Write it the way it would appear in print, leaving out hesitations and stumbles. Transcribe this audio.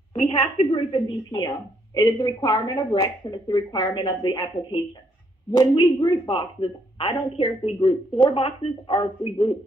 We have to group in DPM. It is a requirement of REX and it's a requirement of the application. When we group boxes, I don't care if we group 4 boxes or if we group